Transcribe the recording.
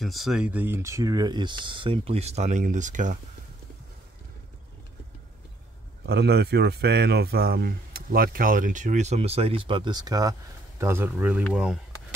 You can see the interior is simply stunning in this car. I don't know if you're a fan of light colored interiors on Mercedes, but this car does it really well.